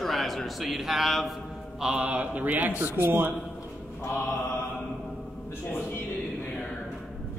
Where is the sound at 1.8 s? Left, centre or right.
Right.